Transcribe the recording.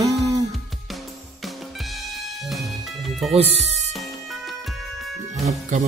Kurang fokus. Maaf.